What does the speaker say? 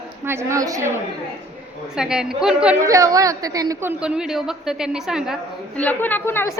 माझी मावशी. सगळ्यांनी कोण कोण ओळखतं त्यांनी, कोण कोण व्हिडिओ बघतं त्यांनी सांगा. त्यांना कोणा कोणाला.